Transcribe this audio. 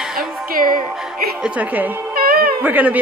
I'm scared. It's okay. We're gonna be.